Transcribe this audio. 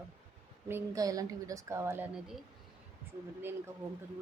మీకు ఇంకా ఎలాంటి వీడియోస్ కావాలి అనేది చూడండి. నేను ఇంకా హోమ్ టూర్.